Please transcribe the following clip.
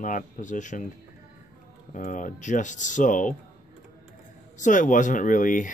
Not positioned just so. So it wasn't really